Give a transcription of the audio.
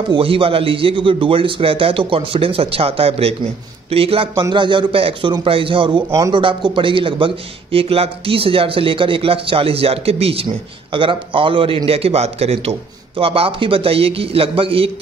आप वही वाला लीजिए, क्योंकि डुअल डिस्क रहता है तो कॉन्फिडेंस अच्छा आता है ब्रेक में। तो 1,15,000 रुपये ex showroom price है और वो ऑन रोड आपको पड़ेगी लगभग 1,30,000 से लेकर 1,40,000 के बीच में, अगर आप ऑल ओवर इंडिया की बात करें तो। अब आप ही बताइए कि लगभग एक